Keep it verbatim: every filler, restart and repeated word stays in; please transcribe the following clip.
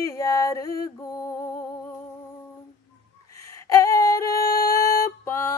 Yargu. Era.